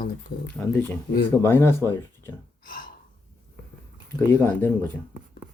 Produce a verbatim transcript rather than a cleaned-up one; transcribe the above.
않을까요? 안 되지. X가 마이너스 y일 수도 있잖아. 그러니까 얘가 안 되는 거죠.